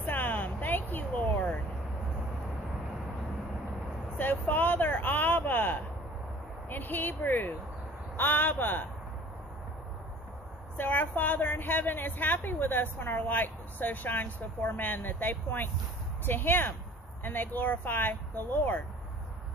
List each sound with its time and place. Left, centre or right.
0.0 s vehicle: left
4.2 s a sound: left
6.7 s a woman's voice: left
10.8 s a woman's voice: left